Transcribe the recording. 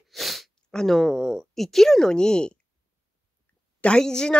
生きるのに大事な